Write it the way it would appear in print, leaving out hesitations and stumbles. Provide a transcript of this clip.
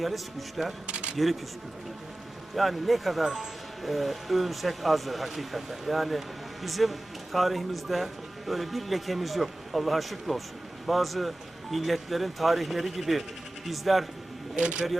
Emperyalist güçler geri püskürtüldü. Yani ne kadar övünsek azdır hakikaten. Yani bizim tarihimizde böyle bir lekemiz yok. Allah'a şükür olsun. Bazı milletlerin tarihleri gibi bizler emperyalist